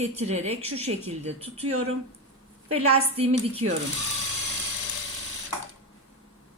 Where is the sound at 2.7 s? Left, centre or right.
Centre.